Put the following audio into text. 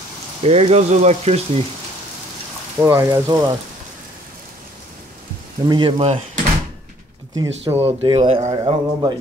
Here goes the electricity. Hold on, guys, hold on. Let me get my... The thing is still a little daylight. I don't know about